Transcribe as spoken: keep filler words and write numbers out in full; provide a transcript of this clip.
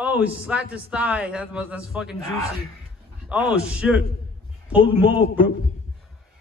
Oh, he slapped his thigh. That was, that's fucking juicy. Oh, shit. Pull him off, bro.